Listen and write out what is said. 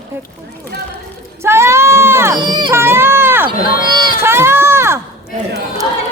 저요! 저요! 저요!